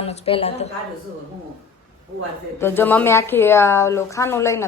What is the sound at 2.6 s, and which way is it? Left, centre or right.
Speech, centre.